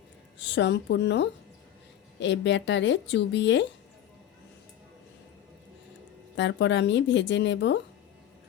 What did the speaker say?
সম্পূর্ণ এই ব্যাটারে চুবিয়ে তারপর আমি ভেজে নেব।